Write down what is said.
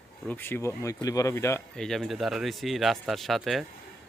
রূপসী মৈকুলি বড় বিটা। এই যে আমি দাঁড়া রয়েছি রাস্তার সাথে।